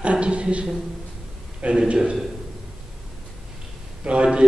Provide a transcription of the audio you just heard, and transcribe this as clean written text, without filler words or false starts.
Artificial. Energetic. An idea.